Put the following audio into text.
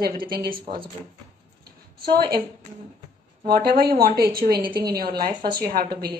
Everything is possible. So if whatever you want to achieve anything in your life, first you have to believe.